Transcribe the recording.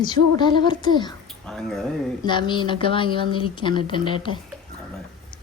ചൂടല്ല പുറത്ത്. ഭയങ്കര. ഇതാ മീനൊക്കെ വാങ്ങി വന്നിരിക്കാണ് കേട്ടോ ഏട്ടൻ. അതെ.